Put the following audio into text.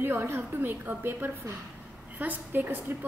You all have to make a paper fan. First, take a strip.